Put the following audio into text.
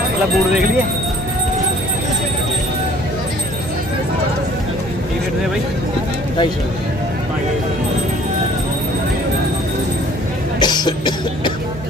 मतलब बूट देख लिए, की रेट दे भाई? 250।